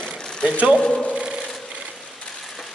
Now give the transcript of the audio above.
왼쪽.